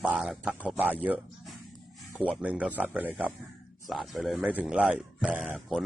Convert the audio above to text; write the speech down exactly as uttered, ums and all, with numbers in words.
ปลาเขาตายเยอะ ขวดหนึ่งก็ซัดไปเลยครับ สาดไปเลยไม่ถึงไร่ แต่ผล